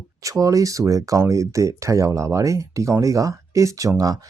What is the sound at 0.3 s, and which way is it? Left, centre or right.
Speech, right.